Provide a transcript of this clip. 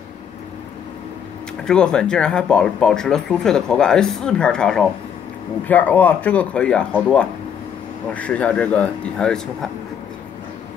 这个粉竟然还保持了酥脆的口感，哎，4片叉烧，5片，哇，这个可以啊，好多啊！我试一下这个底下的青菜。